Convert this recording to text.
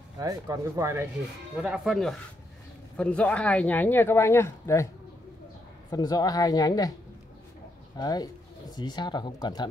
Đấy, còn cái vòi này thì nó đã phân rồi, phân rõ hai nhánh nha các bác nhá. Đây, phân rõ hai nhánh đây. Đấy, dí sát là không cẩn thận.